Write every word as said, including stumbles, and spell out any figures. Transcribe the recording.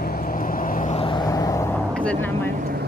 Because I didn't have my